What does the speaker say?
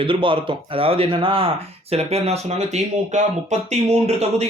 எதிர்பார்த்தோம். அதாவது என்னன்னா, சில பேர் என்ன சொன்னாங்க, திமுக 33 தொகுதி.